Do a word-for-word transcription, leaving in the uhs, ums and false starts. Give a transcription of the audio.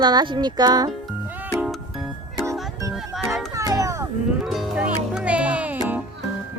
하십니까? 네. 음, 저기 이쁘네.